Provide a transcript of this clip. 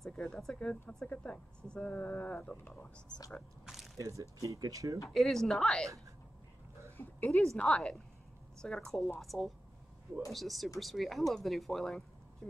That's a good thing. This is a build box. It's separate. Is it Pikachu? It is not. It is not. So I got a Coalossal, which is super sweet. I love the new foiling.